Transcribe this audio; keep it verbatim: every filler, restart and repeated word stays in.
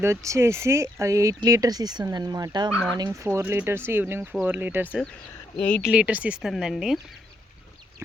ఇది వచ్చేసి eight litres ఇస్తుంది అనమాట. Morning four litres, evening four litres, eight litres ఇస్తుందండి.